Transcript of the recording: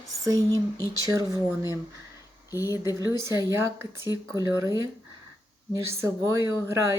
Синім і червоним. І дивлюся, як ці кольори між собою грають.